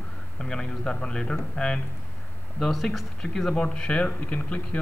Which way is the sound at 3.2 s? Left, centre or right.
Centre.